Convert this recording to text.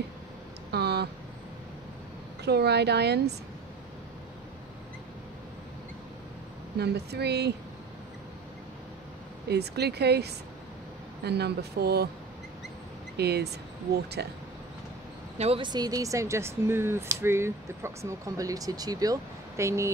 are chloride ions. Number 3 is glucose, and number 4 is water. Now obviously these don't just move through the proximal convoluted tubule, they need